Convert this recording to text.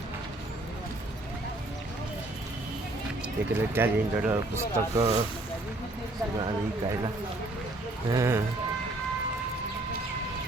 इकडे कॅलेंडर, पुस्तकं सगळं आलं विकायला. हां.